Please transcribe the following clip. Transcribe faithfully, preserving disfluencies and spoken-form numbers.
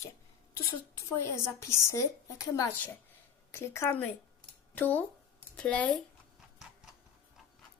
Tu są twoje zapisy, jakie macie. Klikamy tu, play.